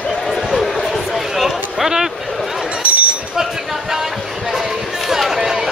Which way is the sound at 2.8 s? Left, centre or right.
Right.